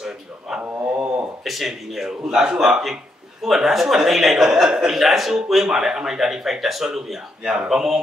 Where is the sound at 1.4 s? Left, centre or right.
Centre.